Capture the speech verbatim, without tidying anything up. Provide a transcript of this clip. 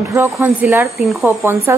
পোন্ধৰখন জিলাৰ তিনিশ পঞ্চাছ।